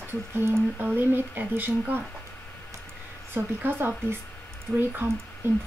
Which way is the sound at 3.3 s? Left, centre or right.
Right.